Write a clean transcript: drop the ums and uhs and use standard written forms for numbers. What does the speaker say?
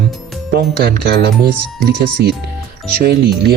ป้องกันการละเมิดลิขสิทธิ์ ช่วยหลีกเลี่ยง